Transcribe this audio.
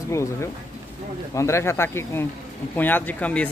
Blusas, viu? O André já tá aqui com um punhado de camisa.